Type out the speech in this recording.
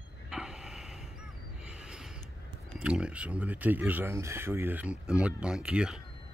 Right, so I'm going to take you round, show you the mud bank here.